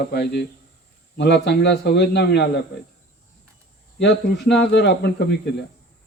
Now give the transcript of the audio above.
पाहिजे, मला चांगल्या संवेदना मिळाल्या पाहिजे. या तृष्णा जर आपण कमी केल्या.